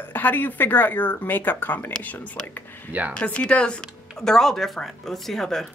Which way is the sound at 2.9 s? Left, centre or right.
Right.